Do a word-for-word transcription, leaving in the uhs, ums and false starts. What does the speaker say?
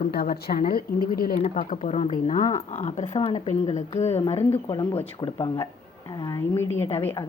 To our channel. இந்த வீடியோவில் என்ன பார்க்க போகிறோம் அப்படின்னா, பிரசவான பெண்களுக்கு மருந்து குழம்பு வச்சு கொடுப்பாங்க இமீடியட்டாகவே.